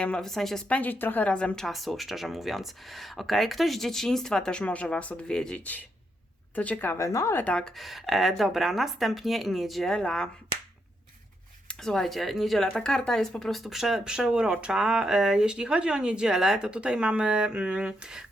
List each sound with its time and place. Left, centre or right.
0.2 s speech: centre
0.7 s a woman's voice: left
1.2 s speech: left
1.6 s speech: centre
4.6 s speech: left
5.5 s a woman's voice: left
7.0 s speech: left
7.8 s speech: centre
9.9 s speech: centre
11.7 s speech: centre
12.6 s speech: centre
14.0 s speech: centre